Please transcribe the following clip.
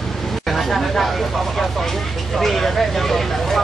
ครับผม